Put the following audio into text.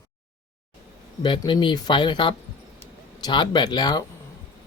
แบตไม่มีไฟนะครับ ชาร์จแบตแล้ว